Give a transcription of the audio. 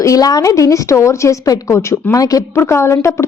ఇలానే దీన్ని స్టోర్ చేసి పెట్టుకోవచ్చు. మనకి ఎప్పుడు కావాలంటే అప్పుడు.